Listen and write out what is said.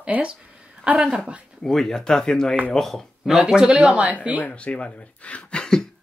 Es arrancar página. Uy, ya está haciendo ahí, ojo. Me lo has dicho que lo íbamos a decir. Bueno, sí, vale.